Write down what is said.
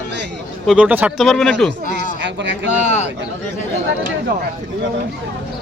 ওই গরুটা ছাড়তে পারবেন একটু?